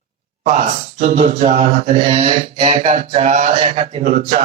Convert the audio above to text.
5, 14 4, হাতের 1, 1 আর 4, 1 আর 3 হলো 4।